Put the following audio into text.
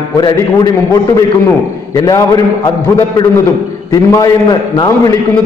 ഒരടി കൂടി മുമ്പോട്ട് വയ്ക്കുന്നു. എല്ലാവരും അത്ഭുതപ്പെടുന്നതും തിന്മ എന്ന് നാം വിളിക്കുന്ന.